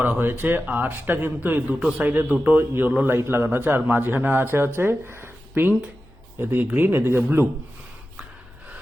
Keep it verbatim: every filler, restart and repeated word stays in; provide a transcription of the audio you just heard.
করা হয়েছে। আর্চটা কিন্তু এই দুটো সাইডে দুটো ইয়েলো লাইট লাগানো আছে, আর মাঝখানে আছে হচ্ছে পিঙ্ক, এদিকে গ্রিন, এদিকে ব্লু।